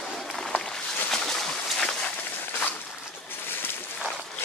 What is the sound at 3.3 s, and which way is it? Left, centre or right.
Boat, left.